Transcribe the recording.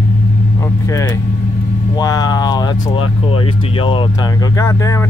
Okay. Wow, that's a lot cooler. I used to yell all the time and go, God damn it,